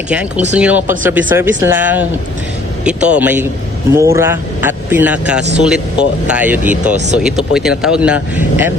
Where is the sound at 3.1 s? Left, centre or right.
Centre.